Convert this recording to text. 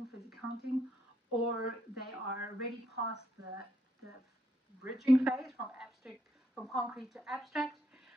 Physicounting, or they are already past the bridging phase from concrete to abstract.